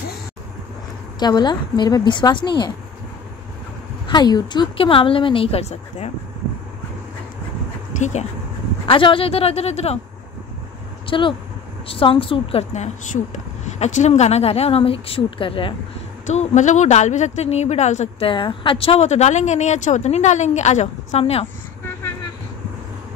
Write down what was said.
क्या बोला? मेरे में विश्वास नहीं है? हाँ, यूट्यूब के मामले में नहीं कर सकते हैं, ठीक है। आ जाओ आ जाओ, इधर इधर इधर आओ। चलो सॉन्ग शूट करते हैं। शूट एक्चुअली हम गाना गा रहे हैं और हम एक शूट कर रहे हैं, तो मतलब वो डाल भी सकते हैं, नहीं भी डाल सकते हैं। अच्छा हुआ तो डालेंगे, नहीं अच्छा हुआ तो नहीं डालेंगे। आ जाओ सामने आओ।